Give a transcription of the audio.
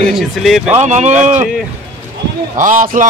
গেছি স্লিপ। মামু। আসসালাম।